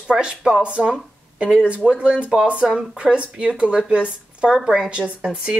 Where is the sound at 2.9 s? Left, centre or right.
Right.